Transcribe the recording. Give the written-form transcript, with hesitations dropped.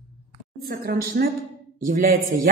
Кроншнеп является